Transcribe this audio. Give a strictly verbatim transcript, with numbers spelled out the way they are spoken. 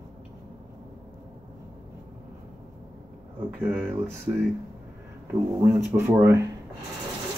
Okay, let's see. Do a little rinse before I